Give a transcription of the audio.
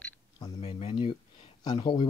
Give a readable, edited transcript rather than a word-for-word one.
on the main menu. And what we